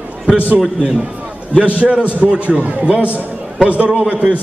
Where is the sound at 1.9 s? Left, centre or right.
Right.